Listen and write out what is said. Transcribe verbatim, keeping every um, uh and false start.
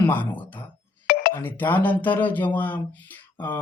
मान होता. आणि त्यानंतर जेव्हा.